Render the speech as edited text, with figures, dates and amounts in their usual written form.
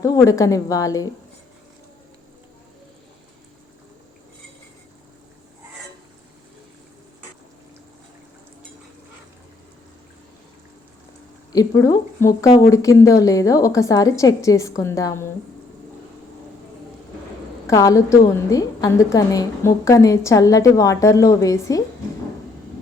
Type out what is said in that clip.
ఉడకనివ్వాలి. ఇప్పుడు ముక్క ఉడికిందో లేదో ఒకసారి చెక్ చేసుకుందాము. కాలుతూ ఉంది, అందుకని ముక్కని చల్లటి వాటర్లో వేసి.